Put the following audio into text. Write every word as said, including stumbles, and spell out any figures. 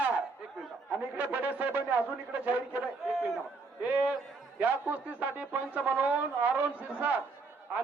एक मिनिट. आणि इकडे बडे साहेबांनी अजून इकडे जाहीर केलंय. एक मिनिट. हे या कुस्तीसाठी पंच म्हणून अरुण शिरसाट.